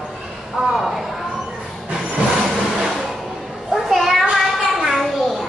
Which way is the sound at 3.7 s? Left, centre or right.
Centre.